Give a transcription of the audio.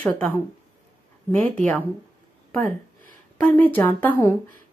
होता हूँ। मैं दिया हूँ, पर मैं जानता हूँ।